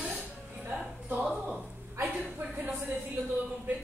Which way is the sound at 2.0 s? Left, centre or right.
Right.